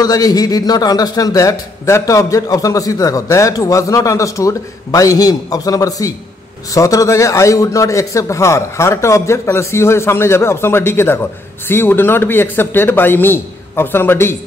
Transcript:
দাগে he did not understand that, দ্যাটটা object, option number সিতে দেখো, that was not understood by him, option number C. 17 দাগে I would not accept her, হারটা object, তাহলে C হয়ে সামনে যাবে, option number decay দেখো, she would not be accepted by me, option number D.